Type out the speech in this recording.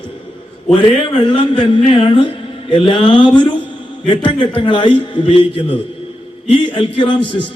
ഒരേ വെള്ളം തന്നെയാണ് എല്ലാവരും ഘട്ടം ഘട്ടങ്ങളായി ഉപയോഗിക്കുന്നത്. ഈ അൽക്കിറാം.